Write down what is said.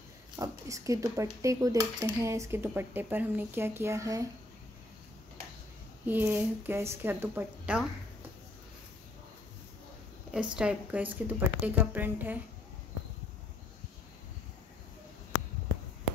अब इसके दुपट्टे को देखते हैं, इसके दुपट्टे पर हमने क्या किया है। ये क्या इसका दुपट्टा, इस टाइप का इसके दुपट्टे का प्रिंट है।